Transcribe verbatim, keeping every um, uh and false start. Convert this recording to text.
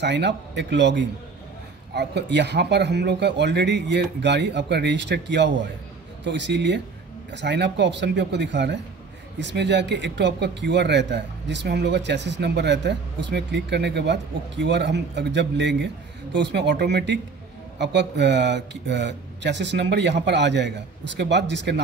Sign up, एक login. आपको यहाँ पर हम लोग का ऑलरेडी ये गाड़ी आपका रजिस्टर किया हुआ है, तो इसीलिए साइन अप का ऑप्शन भी आपको दिखा रहा है। इसमें जाके एक तो आपका क्यू आर रहता है जिसमें हम लोग का चैसिस नंबर रहता है, उसमें क्लिक करने के बाद वो क्यू आर हम जब लेंगे तो उसमें ऑटोमेटिक आपका चैसिस नंबर यहाँ पर आ जाएगा। उसके बाद जिसके नाम।